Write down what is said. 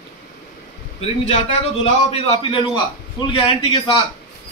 Print जाता है तो धुलाओ, फिर आप ही ले लूंगा, फुल गारंटी के साथ।